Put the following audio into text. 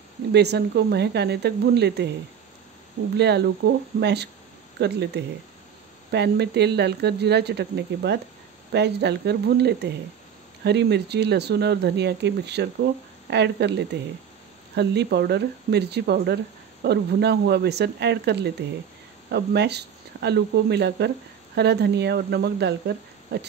बेसन को महक आने तक भून लेते हैं। उबले आलू को मैश कर लेते हैं। पैन में तेल डालकर जीरा चटकने के बाद प्याज डालकर भून लेते हैं। हरी मिर्ची, लहसुन और धनिया के मिक्सचर को ऐड कर लेते हैं। हल्दी पाउडर, मिर्ची पाउडर और भुना हुआ बेसन ऐड कर लेते हैं। अब मैश आलू को मिलाकर हरा धनिया और नमक डालकर अच्छे।